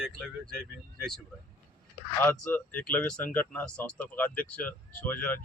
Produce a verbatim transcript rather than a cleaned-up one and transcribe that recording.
एकलव्य, जय भीम, जय शिवराय. आज एकलव्य संघटना संस्थापक अध्यक्ष शिवाजीराजे.